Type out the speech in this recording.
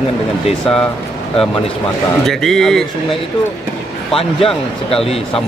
Dengan desa Manis Mata. Jadi alur sungai itu panjang sekali.